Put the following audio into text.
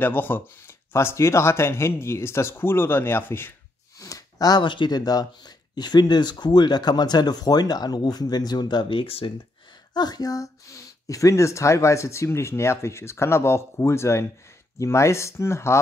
Der Woche. Fast jeder hat ein Handy. Ist das cool oder nervig? Ah, was steht denn da? Ich finde es cool, da kann man seine Freunde anrufen, wenn sie unterwegs sind. Ach ja. Ich finde es teilweise ziemlich nervig. Es kann aber auch cool sein. Die meisten haben